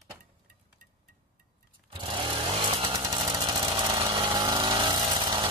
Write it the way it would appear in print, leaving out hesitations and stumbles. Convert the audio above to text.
(no speech)